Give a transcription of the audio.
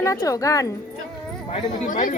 নাচো গান।